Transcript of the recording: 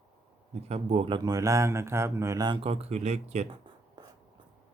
นะครับบวกหลักหน่วยล่างนะครับ หน่วยล่างก็คือเลข 7